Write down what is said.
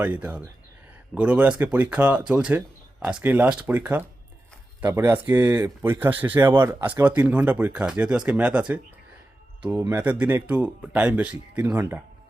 যেতে হবে। গৌরবের আজকে পরীক্ষা চলছে, আজকেই লাস্ট পরীক্ষা। তারপরে আজকে পরীক্ষার শেষে আবার আজকে আবার 3 ঘন্টা পরীক্ষা, যেহেতু আজকে ম্যাথ আছে, তো ম্যাথের দিনে একটু টাইম বেশি, 3 ঘন্টা।